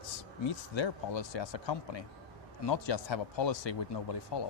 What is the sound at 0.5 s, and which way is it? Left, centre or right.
Speech, left.